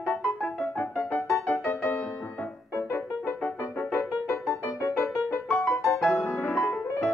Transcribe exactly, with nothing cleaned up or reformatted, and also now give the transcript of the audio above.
(no speech)